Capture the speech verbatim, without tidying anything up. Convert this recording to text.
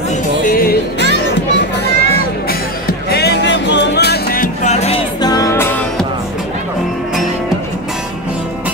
Indépendant.